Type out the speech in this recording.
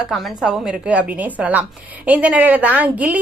கமெண்ட்ஸாவும் இருக்கு அப்படின்னே சொல்லலாம். இந்த நிலையில தான் கில்லி.